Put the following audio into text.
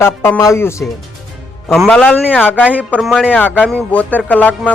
આપવામાં આવ્યું છે. અંબાલાલની આગાહી પ્રમાણે આગામી 72 કલાકમાં.